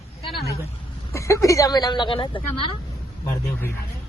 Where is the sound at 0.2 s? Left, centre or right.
Centre.